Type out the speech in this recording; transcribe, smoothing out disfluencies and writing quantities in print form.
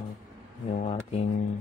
Yung ating